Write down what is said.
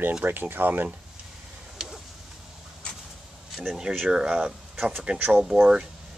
In braking common. And then here's your comfort control board.